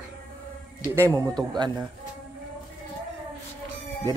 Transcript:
Di day mo mutugan ha. Di.